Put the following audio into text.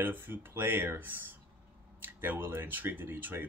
A few players that will intrigue the Detroit